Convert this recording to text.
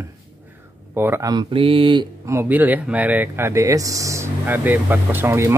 Power ampli mobil ya, merek ADS AD405.